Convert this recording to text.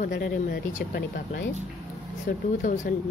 ஒரு தடவை நம்ம ரீசெக் பண்ணி பார்க்கலாம். ஸோ 2000.